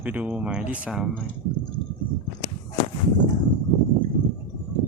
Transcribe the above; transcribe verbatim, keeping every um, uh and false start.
ไปดูหมายที่สามไหม